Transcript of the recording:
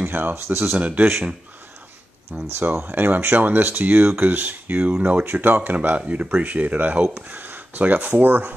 House. This is an addition. And so anyway, I'm showing this to you because you know what you're talking about. You'd appreciate it, I hope. So I got four.